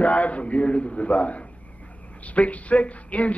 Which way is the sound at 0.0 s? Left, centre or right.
Left.